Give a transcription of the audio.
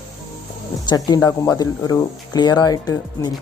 ചട്ടി ഉണ്ടാക്കുമ്പോൾ അതിൽ ഒരു ക്ലിയറായിട്ട്.